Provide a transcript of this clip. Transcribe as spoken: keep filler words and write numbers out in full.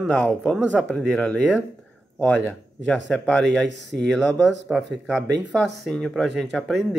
Vamos aprender a ler? Olha, já separei as sílabas para ficar bem facinho para a gente aprender.